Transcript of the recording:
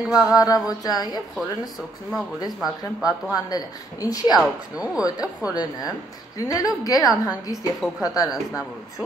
Վաղ առավոտյան եւ Խորենս օգնում է, որ ես մաքրեմ պատուհանները։ Ինչի՞ է օգնում, որովհետեւ Խորենը, լինելով գեր անհանգիստ եւ հոգատար անձնավորություն,